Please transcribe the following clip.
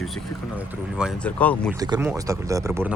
Усіх вікон, електрорегулювання дзеркал, мультикермо, ось так виглядає приборна.